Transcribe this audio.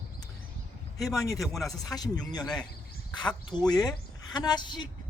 해방이 되고 나서 46년에 각 도에 하나씩